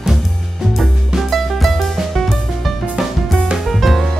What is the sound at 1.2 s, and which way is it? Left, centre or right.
Music, centre.